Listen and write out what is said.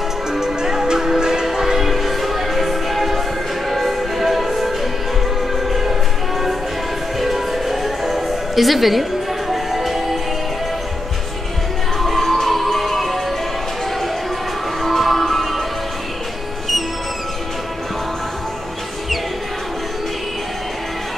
Is it video?